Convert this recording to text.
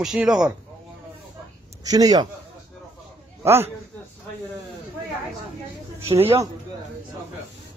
شنو الآخر؟ شنو هي؟ ها؟ شنو هي؟